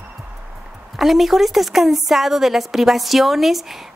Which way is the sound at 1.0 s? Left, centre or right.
Centre.